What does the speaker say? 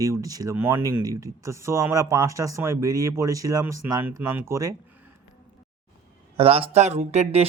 Duty ছিল, morning duty. তো so আমরা 5টার সময় বেরিয়ে পড়েছিলাম স্নান টান করে। রাস্তার রুটের।